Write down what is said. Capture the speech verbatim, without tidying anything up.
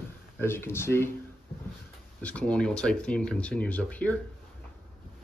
As you can see, this colonial type theme continues up here.